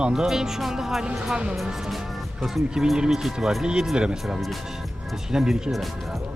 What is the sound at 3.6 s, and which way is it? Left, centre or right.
Speech, centre.